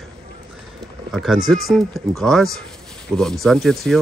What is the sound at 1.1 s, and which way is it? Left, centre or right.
Speech, centre.